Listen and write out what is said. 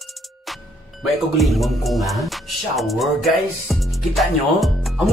May kaugalingon ko nga shower, guys. Kita nyo? Amo.